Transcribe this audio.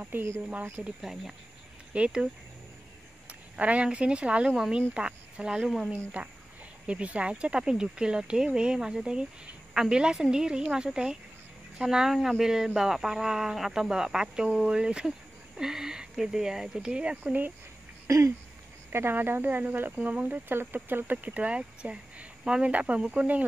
Mati gitu, malah jadi banyak. Yaitu orang yang kesini selalu mau minta, selalu mau minta. Ya bisa aja, tapi jukil lo dewe, maksudnya ambillah sendiri, maksudnya sana ngambil bawa parang atau bawa pacul itu gitu ya. Jadi aku nih kadang-kadang tuh anu, kalau aku ngomong tuh celetuk-celetuk gitu aja. Mau minta bambu kuning.